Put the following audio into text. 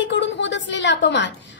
कडून होत असलेला अपमान.